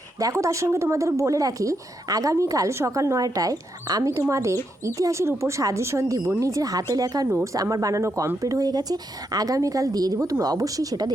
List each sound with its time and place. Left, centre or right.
0.2 s a woman's voice: right